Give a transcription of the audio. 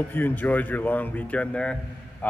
Hope you enjoyed your long weekend there.